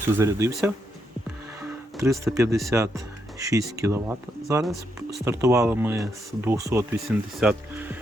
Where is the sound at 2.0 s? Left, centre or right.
Centre.